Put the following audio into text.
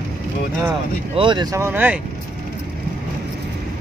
Oh, de samang nai.